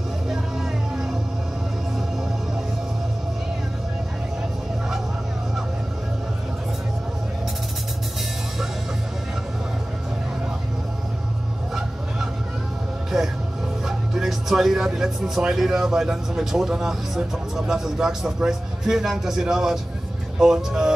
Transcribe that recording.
Okay, die nächsten zwei Lieder, die letzten zwei Lieder, weil dann sind wir tot danach, sind von unserer Platte The Darkest of Grace. Vielen Dank, dass ihr da wart und